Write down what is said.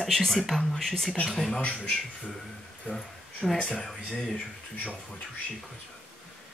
Je sais pas, moi, je sais pas trop. J'en ai marre, je veux extérioriser et j'envoie tout chier, quoi. Tu vois.